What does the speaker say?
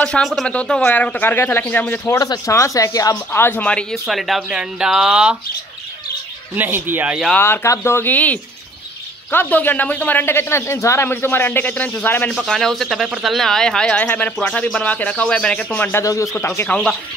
शाम को तो मैं तोतों वगैरह को तो कर गया था, लेकिन जब मुझे थोड़ा सा चांस है कि अब आज हमारी इस वाले डब ने अंडा नहीं दिया। यार कब दोगी, कब दोगे अंडा? मुझे तुम्हारे अंडे का इतना इंतजार है, मुझे तुम्हारे अंडे का इतना इंतजार है। मैंने पकाना है, उसे तवे पर तलना है। आए हाय आए हाय, मैंने पराठा भी बनवा के रखा हुआ है। मैंने कहा तुम अंडा दोगी उसको तल के खाऊंगा।